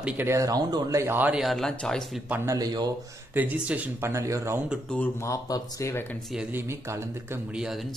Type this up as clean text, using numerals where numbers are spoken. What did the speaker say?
அப்படி கிடையாது. ரவுண்ட் 1ல யார் யாரெல்லாம் choice fill பண்ணலையோ, registration பண்ணலையோ, round 2 mop up stay vacancy எதுலேயுமே கலந்துக்க முடியாதுன்னு.